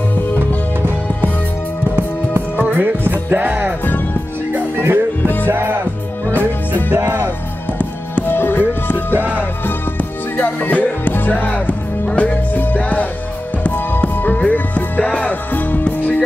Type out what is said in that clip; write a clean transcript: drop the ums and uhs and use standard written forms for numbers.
Her hips and thighs, she got me hypnotized. Her hips and thighs, her hips and thighs, she got me hypnotized. Her hips and thighs, her hips and thighs. She